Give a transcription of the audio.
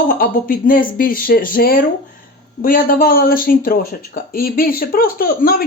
Або під низ більше жиру, бо я давала лише трошечка. І більше просто навіть.